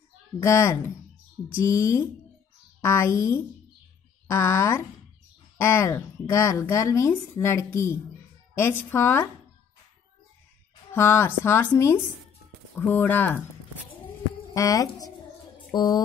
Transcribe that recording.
Girl, GIRL, girl. Girl means लड़की। H for horse, horse means घोड़ा। HO।